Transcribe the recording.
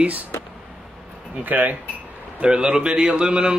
Okay, they're little bitty aluminum